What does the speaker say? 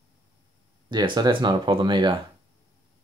Yeah, so that's not a problem either.